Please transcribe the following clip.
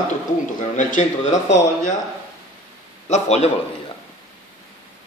Altro punto che non è il centro della foglia, la foglia vola via.